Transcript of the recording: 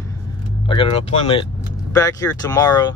I got an appointment back here tomorrow.